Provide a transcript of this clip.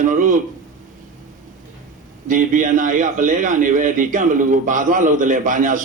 ကျွန်တော်တို့ ဒီ BNI က ပုလဲကနေပဲ ဒီကန့်ဘလူကို ဘာသွားလုပ်တယ်လဲ ဘာညာ။